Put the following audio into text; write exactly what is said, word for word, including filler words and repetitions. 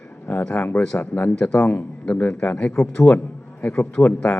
ทางบริษัทนั้นจะต้องดำเนินการให้ครบถ้วนให้ครบถ้วนตาม